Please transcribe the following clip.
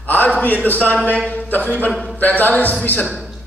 आज भी हिंदुस्तान में तकरीबन 45%